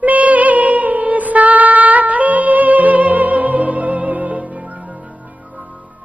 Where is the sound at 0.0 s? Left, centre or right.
Right.